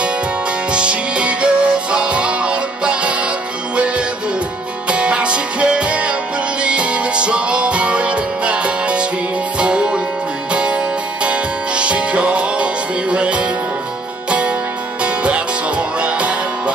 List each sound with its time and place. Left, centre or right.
0.7 s music: right
15.0 s music: right